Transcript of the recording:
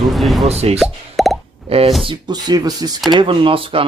Dúvidas de vocês. Se possível, se inscreva no nosso canal.